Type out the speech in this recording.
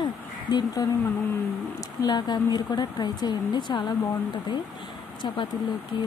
దీంట్లోనే మనం ఇలాగా మీరు కూడా ట్రై చేయండి, చాలా బాగుంటుంది. చపాతీలోకి.